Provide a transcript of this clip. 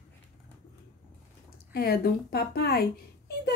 Edon, papai, e